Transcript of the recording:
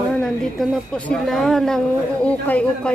Nandito na po sila nang uukay-ukay.